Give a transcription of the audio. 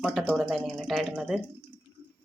മുട്ടത്തോടും തന്നെയാണ് കേട്ടോ ഇടുന്നത്.